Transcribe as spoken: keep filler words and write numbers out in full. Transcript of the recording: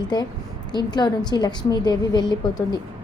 వెళ్తే ఇంట్లో నుంచి లక్ష్మీదేవి వెళ్ళిపోతుంది.